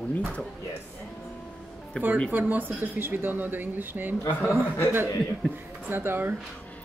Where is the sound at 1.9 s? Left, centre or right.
Centre.